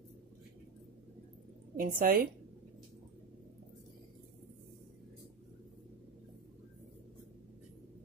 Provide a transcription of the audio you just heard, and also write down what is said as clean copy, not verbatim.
Inside.